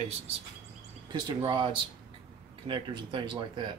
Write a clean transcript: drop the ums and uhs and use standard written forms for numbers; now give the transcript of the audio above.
Cases, piston rods, connectors, and things like that.